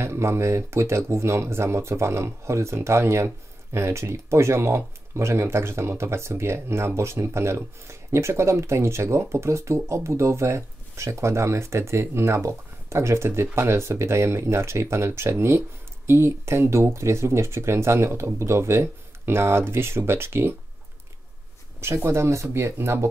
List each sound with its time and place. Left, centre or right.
0.0 s speech: right
21.7 s speech: right